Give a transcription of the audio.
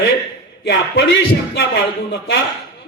आहे की आपणही शंका बाळगू नका.